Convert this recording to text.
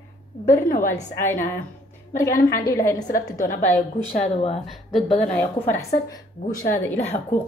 Berina waa liscaynaya. Marka ani maxaan dhihi lahay, Nasra Abtidoon abaya, guushaada waa dad badan ayaa ku faraxsan, guushaada Ilaaha kuu.